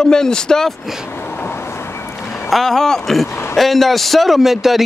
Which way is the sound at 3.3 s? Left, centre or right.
Left.